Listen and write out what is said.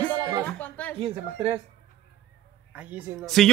Más 15 más 3. Allí sí no. Si yo